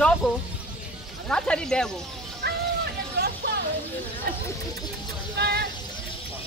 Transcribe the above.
Dog. Not teddy bear go.